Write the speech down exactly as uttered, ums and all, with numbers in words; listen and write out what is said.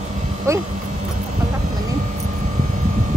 Uy, nakalak man eh.